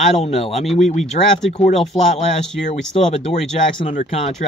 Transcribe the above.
I don't know. I mean, we drafted Cordale Flott last year. We still have Adoree Jackson under contract.